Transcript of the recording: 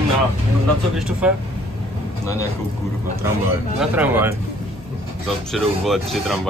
Na co, Krištofe? Na nějakou kurva tramvaj. Na tramvaj. Zas přijdou, vole, tři tramvaje.